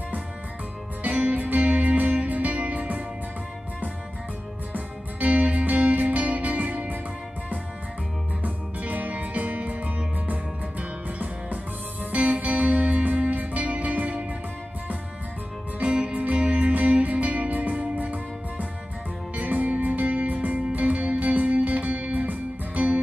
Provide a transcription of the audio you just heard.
(no speech)